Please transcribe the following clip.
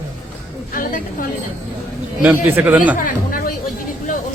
আলাদা একটা ট্রলি নেন। ম্যাম, প্লিজ একটা দেন না। সরান, ওনার ওই জিনিসগুলো।